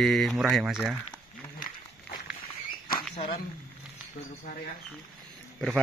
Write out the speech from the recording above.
Murah ya Mas ya. Kisaran bervariasi.